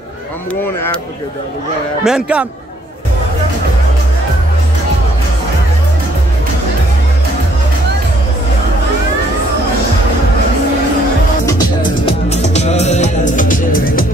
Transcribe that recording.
I'm going to Africa, dog. We're going to Africa. Man, come.